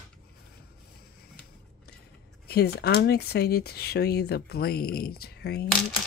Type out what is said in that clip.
Because I'm excited to show you the blade, right?